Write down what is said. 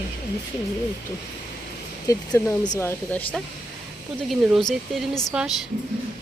Unuttum, unuttum. Kedi tırnağımız var arkadaşlar. Burada yine rozetlerimiz var.